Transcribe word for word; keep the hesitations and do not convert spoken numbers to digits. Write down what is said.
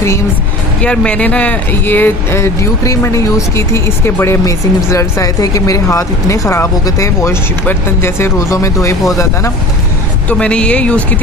Creams यार मैंने ना ये ड्यू क्रीम मैंने यूज़ की थी, इसके बड़े अमेजिंग रिजल्ट्स आए थे कि मेरे हाथ इतने ख़राब हो गए थे, वॉश बर्तन जैसे रोज़ों में धोए बहुत ज़्यादा ना, तो मैंने ये यूज़ की थी।